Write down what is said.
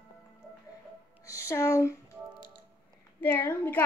So there we got.